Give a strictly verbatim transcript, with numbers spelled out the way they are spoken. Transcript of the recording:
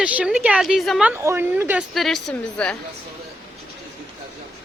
Şimdi geldiği zaman oyununu gösterirsin bize.